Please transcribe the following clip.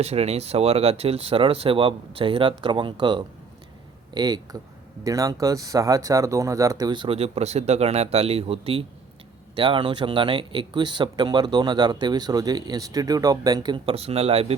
श्रेणी संवर्गातील सरळ सेवा जाहिरात क्रमांक 1 दिनांक 6/4/2023 रोजी प्रसिद्ध करण्यात आली होती. त्या अनुषंगाने 21 सप्टेंबर 2023 रोजी Institute of Banking Personnel IB.